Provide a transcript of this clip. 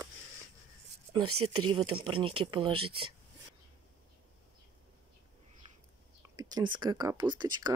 На все три в этом парнике положить. Пекинская капусточка.